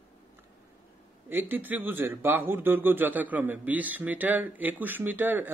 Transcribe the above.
একটি ত্রিভুজের বাহুর দৈর্ঘ্য যথাক্রমে 20 মিটার, 21 মিটার।